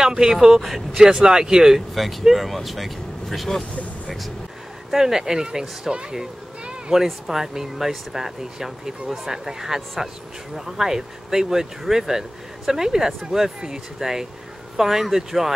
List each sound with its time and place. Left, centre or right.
0.0 s speech: centre
1.0 s speech: centre
2.3 s speech: centre
4.9 s a child's voice: centre